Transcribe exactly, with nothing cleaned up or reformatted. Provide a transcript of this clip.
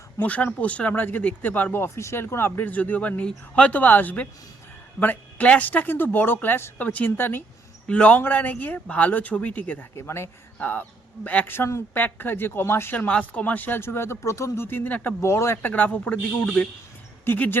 Motion poster আমরা আজকে দেখতে পারবো। অফিসিয়াল কোনো আপডেট যদিও বা নেই, হয়তো বা আসবে। মানে ক্ল্যাশটা কিন্তু বড় ক্ল্যাশ, তবে চিন্তা নেই, লং রানে গিয়ে ভালো ছবি টিকে থাকে। মানে অ্যাকশন প্যাক যে কমার্শিয়াল, মাস কমার্শিয়াল ছবি হয়তো প্রথম দু তিন দিন একটা বড় একটা গ্রাফ ওপরের দিকে উঠবে, টিকিট।